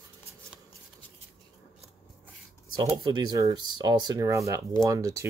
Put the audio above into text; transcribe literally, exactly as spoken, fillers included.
So hopefully these are all sitting around that one to two.